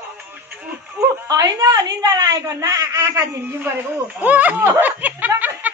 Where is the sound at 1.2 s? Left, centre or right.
Right.